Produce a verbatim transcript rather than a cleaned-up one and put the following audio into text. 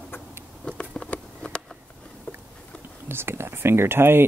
Just get that finger tight.